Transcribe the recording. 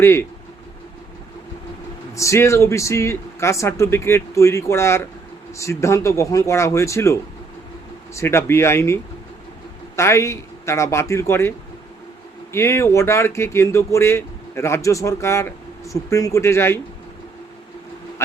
যে OBC caste certificate তৈরি করার সিদ্ধান্ত গ্রহণ করা হয়েছিল সেটা বেআইনি, তাই তারা বাতিল করে। এই অর্ডারকে কেন্দ্র করে রাজ্য সরকার সুপ্রিম কোর্টে যায়।